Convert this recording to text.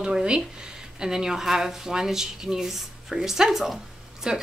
Doily, and then you'll have one that you can use for your stencil. So it